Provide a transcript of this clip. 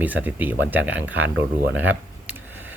มีสถิติวันจันทร์กับอังคารรัวๆนะครับ